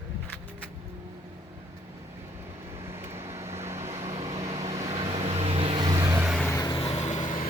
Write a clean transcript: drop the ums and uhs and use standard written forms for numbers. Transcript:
(no speech)